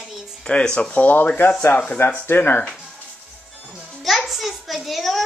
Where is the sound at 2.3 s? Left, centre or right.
Left.